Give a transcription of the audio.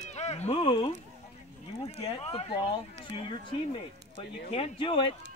Move, you will get the ball to your teammate. But you can't do it.